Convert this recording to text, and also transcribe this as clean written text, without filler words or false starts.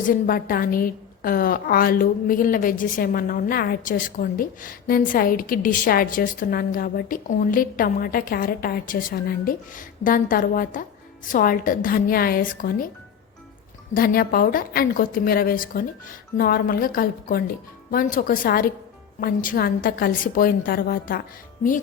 బఠానీ, ఆలు, మిగిలిన వెజ్జెస్ ఏమన్నా ఉన్నా యాడ్ చేసుకోండి. నేను సైడ్కి డిష్ యాడ్ చేస్తున్నాను కాబట్టి ఓన్లీ టమాటా, క్యారెట్ యాడ్ చేశానండి. దాని తర్వాత సాల్ట్, ధనియా వేసుకొని, ధనియా పౌడర్ అండ్ కొత్తిమీర వేసుకొని నార్మల్గా కలుపుకోండి. వన్స్ ఒకసారి మంచిగా అంతా కలిసిపోయిన తర్వాత మీ